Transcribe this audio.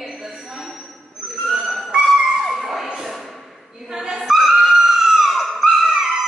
This one, which is the one that's. You kind of.